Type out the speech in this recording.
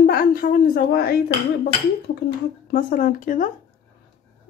بقى نحاول نزوقها اي تزويق بسيط، ممكن نحط مثلا كده.